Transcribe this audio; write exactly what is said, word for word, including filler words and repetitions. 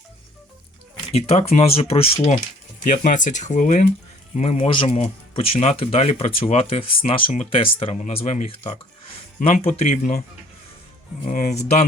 І так, в нас вже пройшло п'ятнадцять хвилин. Ми можемо починати далі працювати з нашими тестерами, назвемо їх так. Нам потрібно в даному